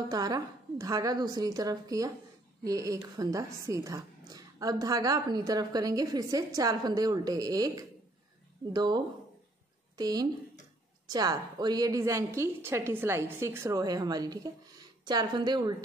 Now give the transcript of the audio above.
उतारा, धागा दूसरी तरफ किया, ये एक फंदा सीधा। अब धागा अपनी तरफ करेंगे, फिर से 4 फंदे उल्टे, 1 2 3 4, और ये डिज़ाइन की छठी सिलाई 6 रो है हमारी, ठीक है। 4 फंदे उल्टे।